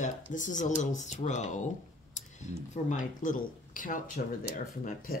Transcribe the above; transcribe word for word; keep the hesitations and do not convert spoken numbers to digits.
This is a little throw for my little couch over there for my pet.